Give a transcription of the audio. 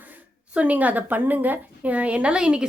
So நீங்கள் அதை பண்ணுங்கள். என்னால் இன்றைக்கி.